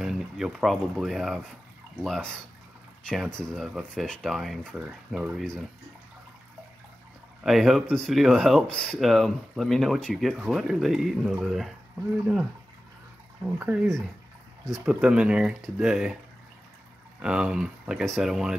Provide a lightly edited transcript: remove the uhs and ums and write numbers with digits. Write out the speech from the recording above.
And you'll probably have less chances of a fish dying for no reason. I hope this video helps. Let me know what you get. What are they eating over there? What are they doing? Going crazy. Just put them in here today. Like I said, I wanted